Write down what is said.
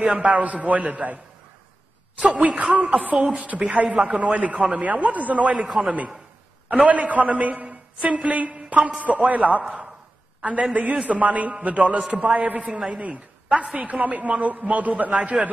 Barrels of oil a day. So we can't afford to behave like an oil economy. And what is an oil economy? An oil economy simply pumps the oil up and then they use the money, the dollars, to buy everything they need. That's the economic model that Nigeria.